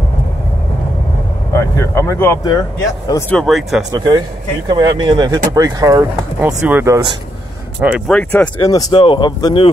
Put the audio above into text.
All right, here, I'm gonna go up there. Yeah. And let's do a brake test, okay? Okay. You come at me and then hit the brake hard, and we'll see what it does. All right, brake test in the snow of the new